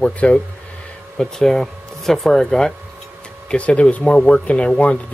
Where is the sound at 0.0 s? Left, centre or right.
Left.